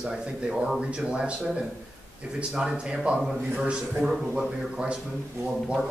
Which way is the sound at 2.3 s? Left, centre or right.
Centre.